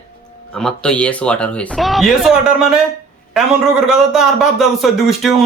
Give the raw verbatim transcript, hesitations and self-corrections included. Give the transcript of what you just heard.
আমার তো yes water হয়েছে। ইয়েস ওয়াটার মানে? এমন রোগের কথা তো আর বাপ দাদা চোদ্দ গোষ্ঠী।